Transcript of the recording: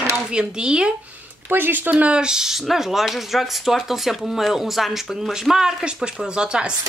Não vendia. Depois isto nas lojas, drugstore, estão sempre uns anos põem umas marcas, depois põem os outros.